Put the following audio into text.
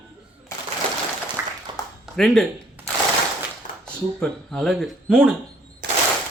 2. Super, அழகு. 3.